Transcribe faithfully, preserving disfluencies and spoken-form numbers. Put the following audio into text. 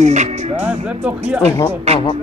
Nein, bleib doch hier einfach. Aha, aha.